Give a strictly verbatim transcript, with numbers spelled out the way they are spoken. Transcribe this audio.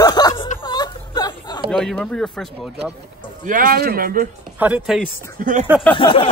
Yo, you remember your first blowjob? Yeah, I remember. How'd it taste?